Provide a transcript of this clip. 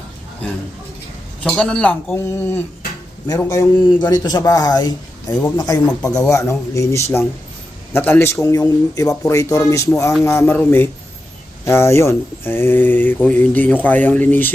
Yan. So ganun lang, kung meron kayong ganito sa bahay, ay huwag na kayong magpagawa, no? Linis lang. Not unless kung yung evaporator mismo ang marumi, yun, eh, kung hindi nyo kayang linisin.